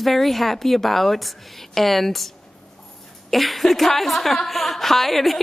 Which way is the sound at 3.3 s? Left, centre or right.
Centre.